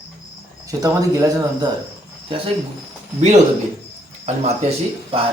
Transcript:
शेतामध्ये गेल्याच्या नंतर ते असं एक बिल होतं बिल आणि माती अशी बाहेर.